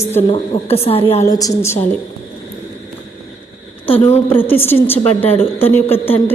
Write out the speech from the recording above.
ఒక్కసారి ఆలోచించాలి. తను ప్రతిష్ఠించబడ్డాడు. తన యొక్క తండ్రి.